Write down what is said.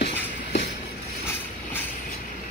(no speech)